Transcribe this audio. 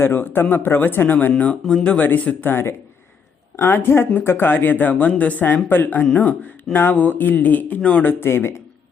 ತಮ್ಮ ಪ್ರವಚನವನ್ನು ಮುಂದುವರಿಸುತ್ತಾರೆ. ಆಧ್ಯಾತ್ಮಿಕ ಕಾರ್ಯದ ಒಂದು ಸ್ಯಾಂಪಲ್ ಅನ್ನು ನಾವು ಇಲ್ಲಿ ನೋಡುತ್ತೇವೆ.